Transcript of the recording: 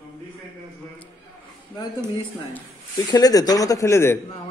ভাই তো মিস নাই। তুই খেলে দে, তোর মতো খেলে দে। না।